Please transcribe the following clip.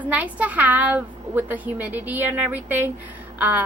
It's nice to have with the humidity and everything.